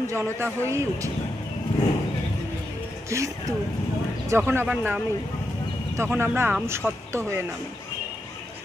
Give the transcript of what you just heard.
জনতা হয়েই উঠি, কিন্তু যখন আবার নামি তখন আমরা আম সত্ত্ব হয়ে নামি।